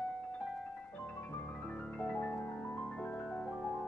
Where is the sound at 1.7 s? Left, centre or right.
Centre.